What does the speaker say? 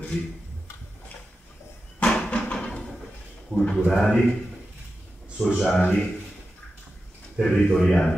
Culturali, sociali, territoriali.